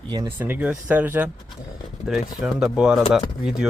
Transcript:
Yenisini göstereceğim. Direksiyonu da bu arada video.